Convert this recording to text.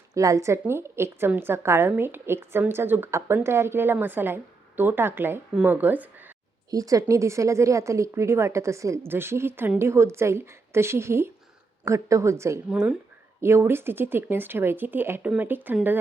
लाल चटणी, 1 चमचा काळं मीठ, 1 चमचा जो आपण तयार केलेला मसाला आहे तो टाकला आहे. मगच ही चटणी दिसायला जरी आता लिक्विडी वाटत असेल, जशी ही थंडी होत जाईल तशी ही घट्ट होत जाईल, म्हणून एवढीच तिची थिकनेस ठेवायची. ती ॲटोमॅटिक थंड.